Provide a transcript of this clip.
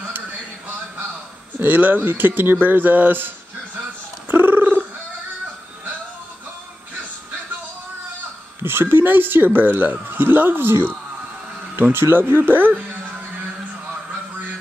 Hey, love, you kicking your bear's ass? You should be nice to your bear, love. He loves you. Don't you love your bear?